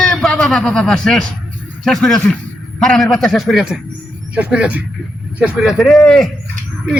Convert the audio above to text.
বাবা বাবা বাবা, শেষ শেষ করে আছে, হারামের বাচ্চা শেষ করে আছে, শেষ করে আছে, শেষ করে আছে রে।